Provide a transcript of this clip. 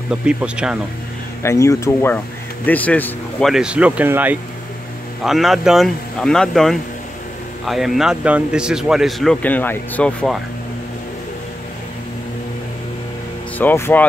The People's Channel and YouTube World. This is what it's looking like. I'm not done. I'm not done. I am not done. This is what it's looking like so far. So far,